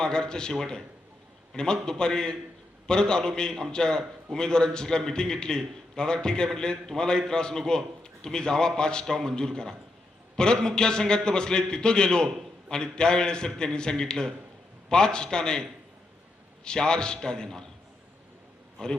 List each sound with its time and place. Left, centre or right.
0.0 s a man's voice: centre
1.5 s a man's voice: centre
16.6 s a man's voice: left